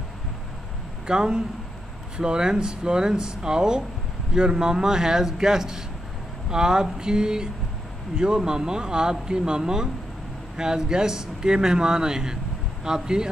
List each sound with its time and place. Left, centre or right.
1.0 s speech: right